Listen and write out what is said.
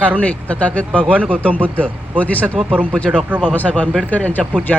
कारुणिक तथागत भगवान गौतम बुद्ध बोधिसत्व परमपूज्य डॉक्टर बाबासाहेब आंबेडकर यांच्या पूज्य.